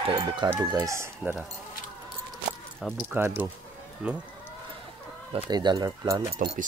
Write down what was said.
Kay avocado, guys, dara. Avocado, no? Natay dollar plan atong.